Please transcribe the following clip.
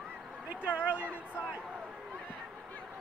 Victor, early and inside.